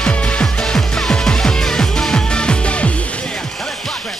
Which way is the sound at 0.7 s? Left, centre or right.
Centre.